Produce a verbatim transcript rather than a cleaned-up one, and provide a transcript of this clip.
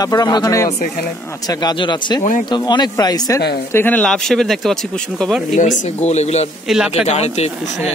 তারপর আমরা ওখানে এখানে আচ্ছা গাজর আছে, অনেক তো অনেক প্রাইসের। তো এখানে লাভ শেপের দেখতে পাচ্ছি কুশন কভার, এগুলো আছে গোল, এগুলো এই লাভটা গাড়িতে কুশন।